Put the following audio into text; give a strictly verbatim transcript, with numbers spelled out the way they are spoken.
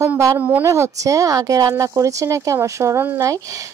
প্রথমবার মনে হচ্ছে, আগে রান্না করেছি নাকি আমার স্মরণ নাই।